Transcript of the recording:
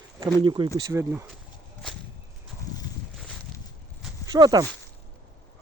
Каменюку якусь видно. Що там?